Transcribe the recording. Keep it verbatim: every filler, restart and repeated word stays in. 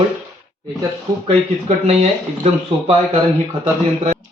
याच्यात खूप काही किचकट नाही आहे, एकदम सोपा आहे, कारण हे खताचं यंत्र आहे.